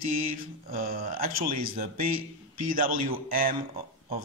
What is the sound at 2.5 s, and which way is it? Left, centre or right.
Speech, right.